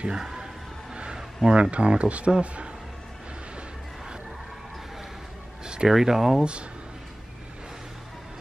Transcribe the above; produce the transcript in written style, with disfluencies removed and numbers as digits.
Here. More anatomical stuff. Scary dolls.